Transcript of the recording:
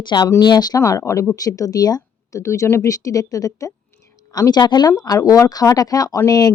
চা নিয়ে আসলাম আর অরে বুট সিদ্ধ দিয়া। তো দুইজনে বৃষ্টি দেখতে দেখতে আমি চা খেলাম, আর ও আর খাওয়াটা খায় অনেক।